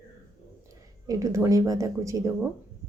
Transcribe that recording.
একটু ধনে পাতা কুচি দেবো।